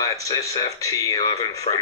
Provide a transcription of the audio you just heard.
That's SFT 11 from.